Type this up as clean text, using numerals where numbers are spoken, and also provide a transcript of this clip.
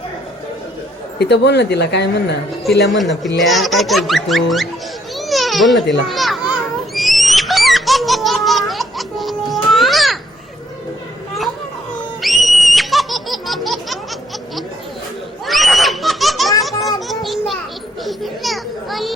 इथं बोल ना तिला, काय म्हण ना, पिल्या म्हण ना, पिल्या काय करते तू, बोल ना तिला.